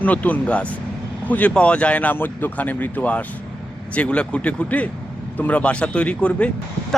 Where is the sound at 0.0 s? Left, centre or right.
Centre.